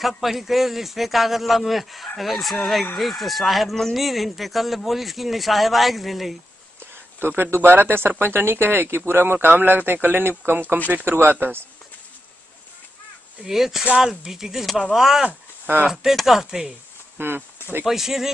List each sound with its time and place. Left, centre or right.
0.2 s speech: centre
7.2 s speech: right
13.5 s speech: centre
17.2 s speech: right
17.8 s speech: centre